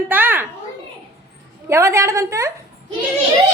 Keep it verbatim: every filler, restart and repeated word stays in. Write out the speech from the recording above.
ಅಂತ ಯಾವ್ದು ಎರಡು ಬಂತು?